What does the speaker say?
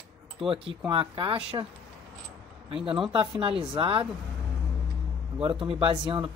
Tô aqui com a caixa, ainda não tá finalizado. Agora eu tô me baseando.